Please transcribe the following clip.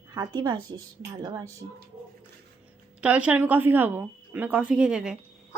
হাতি বাসিস, ভালোবাসি। চল চল, আমি কফি খাবো, আমি কফি খেতে দে।